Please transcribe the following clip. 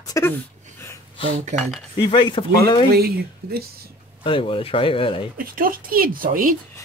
Okay. He breaks up hollowing. I don't want to try it really. It's dusty inside.